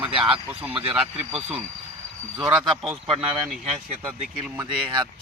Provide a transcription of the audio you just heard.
मध्ये आजपासून म्हणजे रात्रीपासून जोराचा पाऊस पडणार आहे आणि ह्या शेतात देखील म्हणजे ह्या.